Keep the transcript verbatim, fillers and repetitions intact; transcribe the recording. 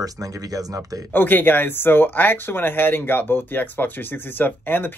And then give you guys an update. Okay guys, so I actually went ahead and got both the Xbox three sixty stuff and the